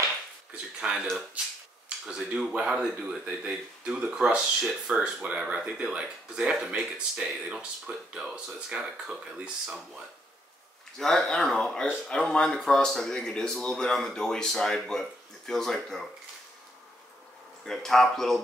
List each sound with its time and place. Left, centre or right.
0.6 s a sound: centre
2.0 s speech: centre
17.6 s a man's voice: centre